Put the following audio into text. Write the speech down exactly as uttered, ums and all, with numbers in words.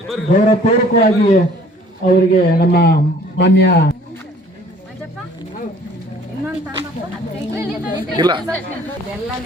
ಗೌರವಪೂರ್ವಕವಾಗಿ ಅವರಿಗೆ ನಮ್ಮ ಮಾನ್ಯ ಇಲ್ಲ.